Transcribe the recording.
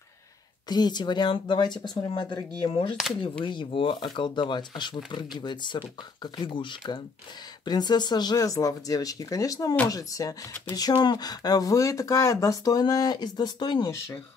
Третий вариант. Давайте посмотрим, мои дорогие, можете ли вы его околдовать? Аж выпрыгивает с рук, как лягушка. Принцесса жезлов, девочки, конечно, можете. Причем вы такая достойная из достойнейших.